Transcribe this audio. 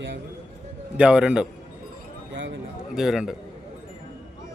52. 52.